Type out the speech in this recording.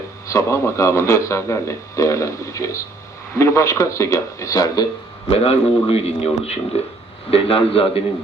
Sabah makamında eserlerle değerlendireceğiz. Bir başka segah eserde Meral Uğurlu'yu dinliyoruz şimdi. Dellalzade'nin.